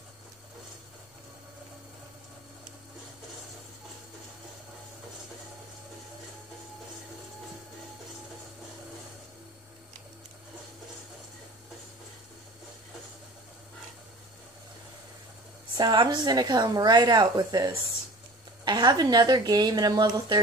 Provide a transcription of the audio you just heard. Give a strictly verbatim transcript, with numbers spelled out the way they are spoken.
So I'm just gonna come right out with this. I have another game and I'm level thirty.